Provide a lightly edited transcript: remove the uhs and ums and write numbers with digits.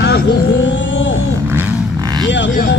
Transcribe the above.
โอ้โห เยี่ยม.